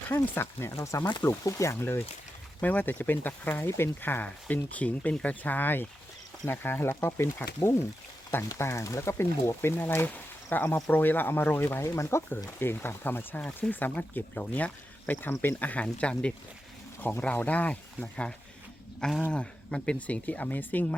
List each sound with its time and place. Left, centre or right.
0.1 s speech: left
0.7 s speech: left
1.0 s speech: left
1.5 s speech: left
1.7 s speech: left
2.6 s speech: left
6.4 s speech: left
8.3 s speech: left
9.6 s speech: left
11.8 s speech: left
12.3 s speech: left
17.0 s speech: left
19.3 s speech: left